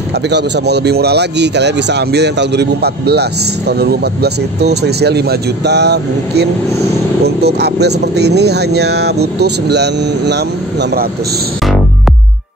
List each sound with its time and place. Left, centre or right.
0.3 s speech: right